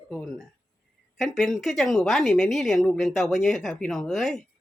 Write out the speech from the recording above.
พู้นน่ะ คันเป็นคือจั่งมื้อวานนี่แม่นีเลี้ยงลูกเลี้ยงเต้าบ่ใหญ่คักพี่น้องเอ้ย